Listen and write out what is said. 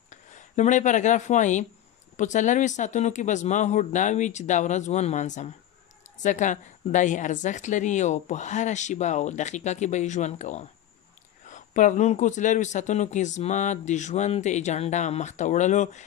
لومړی پاراګراف وايي، په 24 ساعتونو کې به زما هوډ دا وي چې دا ورځ ونمانځم، ځکه دا یې ارزښت لري او په هره شیبه او دقیقه کې به یې ژوند کوم. په راتلونکو 24 ساعتونو کې زما د ژوند د ایجنډا مخته وړلو.